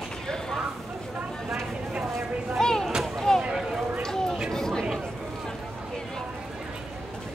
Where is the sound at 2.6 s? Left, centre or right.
Centre.